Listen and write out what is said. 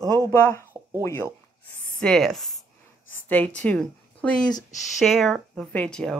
Jojoba oil. Sis, stay tuned. Please share the video.